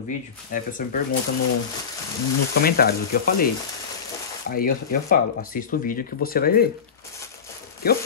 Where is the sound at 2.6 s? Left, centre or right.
Left.